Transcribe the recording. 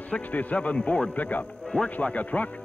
67 Ford pickup. Works like a truck.